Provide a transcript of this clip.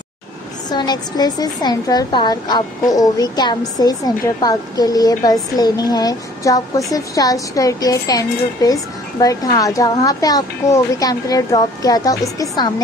So next place is Central Park. आपको ओवी camp से सेंट्रल park के लिए बस लेनी है जो आपको सिर्फ चार्ज करती है 10 रुपीज़। बट हाँ, जहाँ पे आपको ओवी कैंप के लिए ड्रॉप किया था उसके सामने।